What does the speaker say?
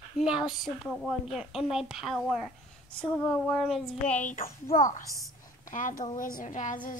Now, Superworm, you're in my power. Superworm is very cross that the lizard has his